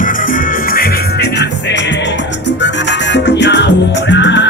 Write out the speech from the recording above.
Me viste nacer y ahora.